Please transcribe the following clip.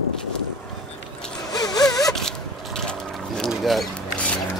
And then we got